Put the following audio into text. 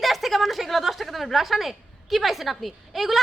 বিদেশ থেকে মানুষ এগুলো 10 টাকা দামের ব্রাশ আনে, কি পাইছেন আপনি এগুলো?